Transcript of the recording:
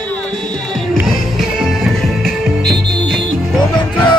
고명준!